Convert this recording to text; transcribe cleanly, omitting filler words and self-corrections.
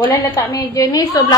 Boleh letak meja ni. So.